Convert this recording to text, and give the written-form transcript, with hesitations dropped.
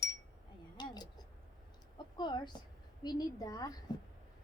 Ayan. Of course, we need the